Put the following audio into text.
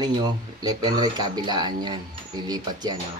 Ninyo, left and right, kabilaan yan. Lilipat yan, no?